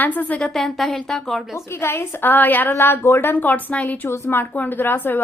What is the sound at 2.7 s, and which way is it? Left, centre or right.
Speech, left.